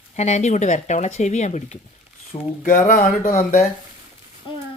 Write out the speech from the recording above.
ഹനാന്റെ ഇങ്ങോട്ട് വരട്ടെ, അവളെ ചെവി ഞാൻ പിടിക്കും. ഷുഗറാണ് കേട്ടോ നന്ദേ.